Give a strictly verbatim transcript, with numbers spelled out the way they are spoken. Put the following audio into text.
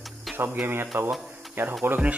চব গেম ইয়াত পাব। ইয়াত সকলোখিনি।